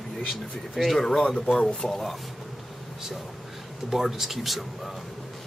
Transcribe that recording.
Deviation. If he's doing it wrong, the bar will fall off. So the bar just keeps him.